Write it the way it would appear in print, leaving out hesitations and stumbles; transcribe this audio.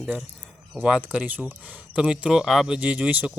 અંદર વાત કરીશું. તો મિત્રો, આપ જે જોઈ શકો.